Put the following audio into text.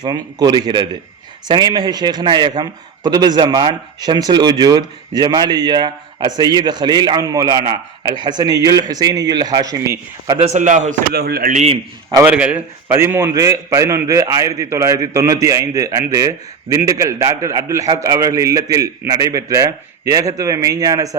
கூறுகிறது. சங்கைமிகு ஷேഖ்நாயகம் குதுபு ஜமான் ஷம்சுல் உஜூத் ஜமாலியா அசையீத் கலீல் அவுன் மௌலானா அல் ஹசனியுல் ஹுசைனியுல் ஹாஷிமி கதசல்லாஹு சிர்ரஹுல் அலீம் அவர்கள் 13/11/1995 அன்று திண்டுக்கல் டாக்டர் அப்துல் ஹக் அவர்கள் இல்லத்தில் நடைபெற்ற ஏகத்துவ மெய்ஞான.